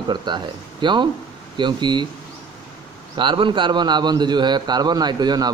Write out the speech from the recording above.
करता है। क्यों? क्योंकि कार्बन कार्बन आबंध जो है, कार्बन नाइट्रोजन।